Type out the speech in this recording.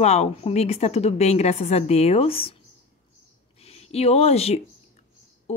Comigo está tudo bem, graças a Deus. E hoje